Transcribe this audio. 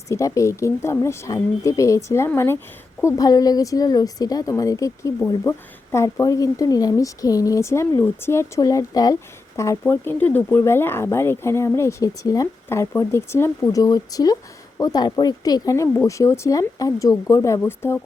লস্যিটা পেয়ে কিন্তু আমরা শান্তি পেয়েছিলাম, মানে খুব ভালো লেগেছিলো লস্যিটা, তোমাদেরকে কি বলবো। তারপর কিন্তু নিরামিষ খেয়ে নিয়েছিলাম লুচি আর ছোলার ডাল। তারপর কিন্তু দুপুরবেলা আবার এখানে আমরা এসেছিলাম। তারপর দেখছিলাম পুজো হচ্ছিলো, ও তারপর একটু এখানে বসেও ছিলাম আর যজ্ঞর ব্যবস্থাও।